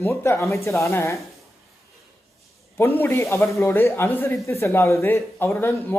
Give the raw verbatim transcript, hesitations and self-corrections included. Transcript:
மூத்த அமைச்சரான பொன்முடி அவர்களோடு அனுசரித்து செல்லாதது, அவருடன்.